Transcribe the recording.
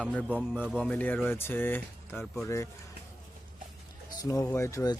সামনে বমেলিয়া রয়েছে, তারপরে স্নো হোয়াইট রয়েছে।